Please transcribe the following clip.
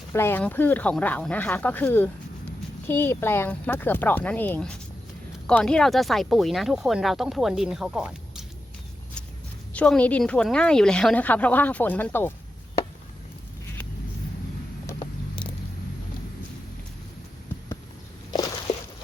แปลงพืชของเรานะคะ ก็คือ ที่แปลงมะเขือเปราะนั่นเอง ก่อนที่เราจะใส่ปุ๋ยนะทุกคนเราต้องพรวนดินเขาก่อน ช่วงนี้ดินพรวนง่ายอยู่แล้วนะคะ เพราะว่าฝนมันตก